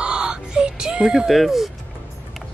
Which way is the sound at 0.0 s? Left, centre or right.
Centre.